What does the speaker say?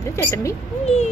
ഇത് ചേട്ടമ്പി.